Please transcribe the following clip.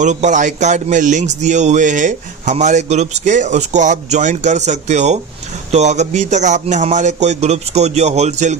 और ऊपर I card में लिंक्स दिए हुए हैं हमारे ग्रुप्स के, उसको आप ज्वाइन कर सकते हो। तो अभी तक आपने हमारे कोई ग्रुप्स को जो होलसेल।